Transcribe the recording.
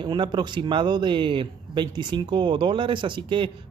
Un aproximado de $25, así que.